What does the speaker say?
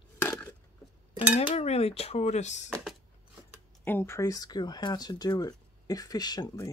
They never really taught us in preschool how to do it efficiently.